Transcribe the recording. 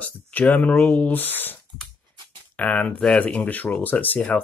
That's the German rules, and there's the English rules. Let's see how